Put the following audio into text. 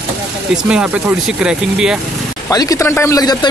इसमें यहाँ पे थोड़ी सी क्रैकिंग भी है। भाजी कितना टाइम लग जाता है?